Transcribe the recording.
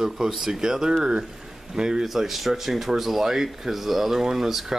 So close together, or maybe it's like stretching towards the light because the other one was